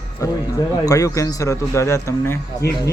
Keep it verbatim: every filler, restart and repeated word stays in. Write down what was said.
કયું કેન્સર હતું દાદા તમને?